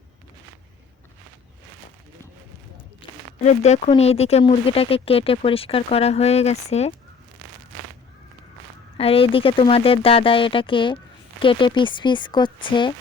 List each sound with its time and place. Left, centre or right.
3.0 s a sound: left
3.4 s speech: left
9.0 s speech: left